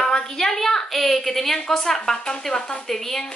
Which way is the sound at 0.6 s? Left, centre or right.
Centre.